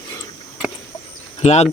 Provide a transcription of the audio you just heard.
Lag.